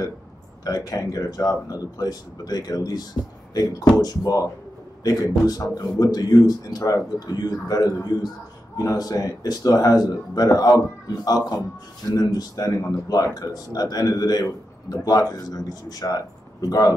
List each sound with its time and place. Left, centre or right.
0.7 s a man's voice: left